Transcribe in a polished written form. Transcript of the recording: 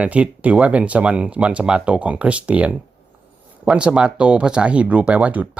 อาทิตย์ถือว่าเป็นวันสะบาโตของคริสเตียน วันสะบาโตภาษาฮีบรูแปลว่าหยุด